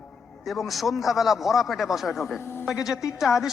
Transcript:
এবং সন্ধ্যাবেলা ভরা পেটে বাসায় ঢোকে। আপনাকে যে তিনটা হাদিস।